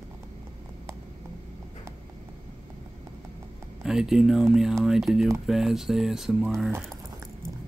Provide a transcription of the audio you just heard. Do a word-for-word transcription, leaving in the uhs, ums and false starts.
I do know me, I like to do fast A S M R.